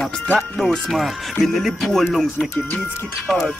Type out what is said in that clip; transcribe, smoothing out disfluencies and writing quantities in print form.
Start no smart. Been the poor lungs make it beat skip hard.